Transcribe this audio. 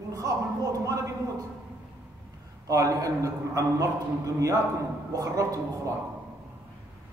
ونخاف من الموت وما نبي نموت. قال لأنكم عمرتم دنياكم وخربتم أخراكم.